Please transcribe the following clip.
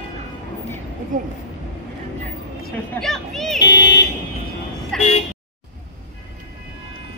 6、2、3。